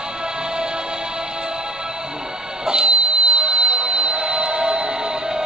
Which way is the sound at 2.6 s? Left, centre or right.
Right.